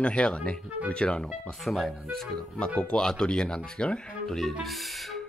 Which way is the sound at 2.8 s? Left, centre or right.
Left.